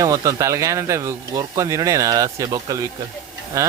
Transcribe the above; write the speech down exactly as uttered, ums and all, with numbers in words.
మొత్తం తలకాయనంతా కొరుక్కొని తినుడేనా రస్య బొక్కలు విక్కలు.